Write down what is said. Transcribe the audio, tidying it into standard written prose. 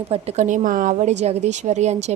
పట్టుకొని మా ఆవిడ జగదీశ్వరి అని చెప్పి.